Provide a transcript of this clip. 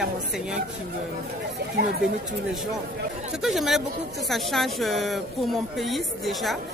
À mon Seigneur qui me bénit tous les jours. Ce que j'aimerais beaucoup que ça change pour mon pays déjà.